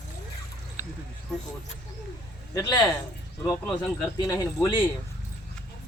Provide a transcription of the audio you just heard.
શું કહું છું? એટલે રોકનો સંગ કરતી નહીં ને બોલી.